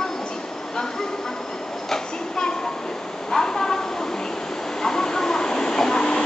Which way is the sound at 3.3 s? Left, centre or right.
Centre.